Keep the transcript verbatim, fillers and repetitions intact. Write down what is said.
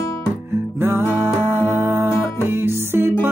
Naisipan.